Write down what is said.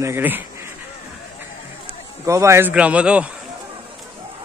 Nagari. Goba is gramo do.